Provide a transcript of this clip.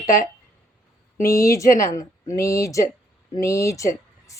നീചനാണ്, നീചൻ, നീചൻ.